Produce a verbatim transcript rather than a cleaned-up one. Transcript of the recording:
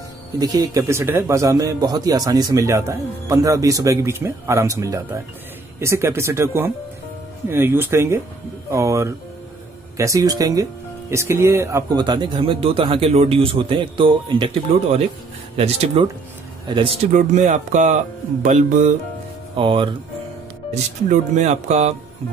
ये देखिए, एक कैपेसिटर है, बाजार में बहुत ही आसानी से मिल जाता है, पंद्रह बीस रुपए के बीच में आराम से मिल जाता है। इसे कैपेसिटर को हम यूज करेंगे और कैसे यूज करेंगे इसके लिए आपको बता दें, घर में दो तरह के लोड यूज होते हैं, एक तो इंडक्टिव लोड और एक resistive load. Resistive load में आपका बल्ब और रेजिस्टिव लोड में आपका।